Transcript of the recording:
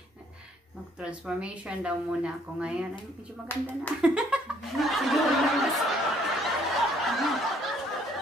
Mag-transformation daw muna ako ngayon. Ay, medyo maganda na.